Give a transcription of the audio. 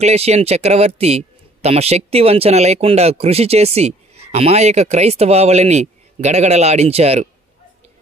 చక్రవర్తి తమ శక్తి వంచన లేకుండా కృషి చేసి అమాయక క్రైస్తవావళిని గడగడలాడించారు.